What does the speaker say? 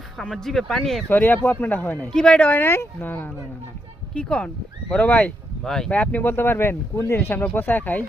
আমার জিভে পানি। সরি আপু, আপনারটা হয় নাই। কি ভাইটা হয় নাই? না না না না না। কি কন? বড় ভাই, ভাই। ভাই আপনি বলতে পারবেন কোন জিনিস আমরা পচায় খাই?